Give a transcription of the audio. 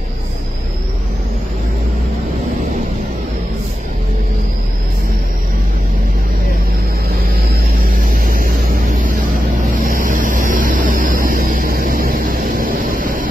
(no speech)